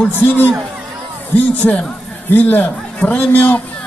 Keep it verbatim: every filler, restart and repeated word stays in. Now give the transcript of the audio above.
Pulcini vince il premio.